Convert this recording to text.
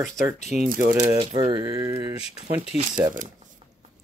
Verse 13, go to verse 27.